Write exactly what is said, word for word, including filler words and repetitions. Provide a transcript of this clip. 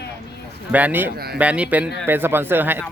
แบรนด์นี้แบรนด์นี้เป็นเป็นสปอนเซอร์ให้